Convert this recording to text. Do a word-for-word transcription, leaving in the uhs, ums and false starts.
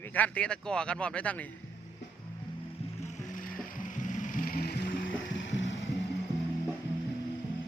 มีการเตะตะกร้อกันพร้อมได้ทั้งนี้